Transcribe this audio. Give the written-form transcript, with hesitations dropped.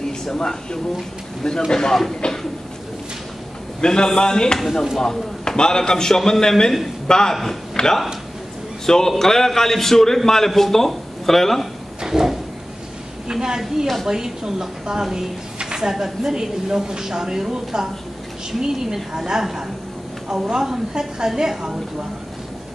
سمعته من الله. ܡܢ ܡܢܝ؟ من الله. ܒܐܡܪܐ ܩܡ ܫܡܥܢ ܠܗ ܡܢ ܒܒܝ. ܠܐ؟ So، ܩܪܝ ܠܗ ܩܐܠܝ ܒܣܘܪܝܬ، ܡܐ ܝܠܗ ܦܘܠܛܐ؟ ܩܪܝ ܠܗ. ܐܝܢܐ ܐܕܝܐ ܒܥܝܬܘܢ ܠܩܛܠܝ، ܣܒܒ ܐܡܝܪܝ ܐܠܘܟܘܢ ܫܪܝܪܘܬܐ ܫܡܥ ܠܝ ܡܢ ܐܠܗܐ. ܐܒܪܗܡ ܗܕܟܐ ܠܐ ܥܒܕ ܗܘܐ.